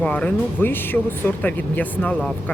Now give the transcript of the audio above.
Варену вищого сорта від "М'ясна лавка".